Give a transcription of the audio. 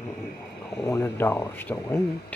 Corner dollar store. Ain't